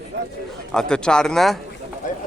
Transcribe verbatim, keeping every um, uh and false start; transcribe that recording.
A te czarne?